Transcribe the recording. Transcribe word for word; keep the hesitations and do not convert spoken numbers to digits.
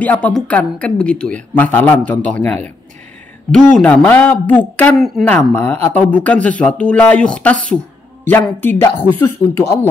Apa bukan? Kan begitu ya. Masalan contohnya ya. Du nama bukan nama atau bukan sesuatu la yukhtassu, yang tidak khusus untuk Allah.